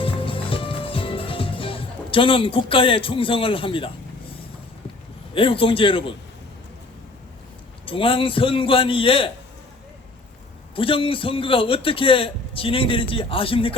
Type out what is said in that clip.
저는 국가에 충성을 합니다. 애국동지 여러분, 중앙선관위의 부정선거가 어떻게 진행되는지 아십니까?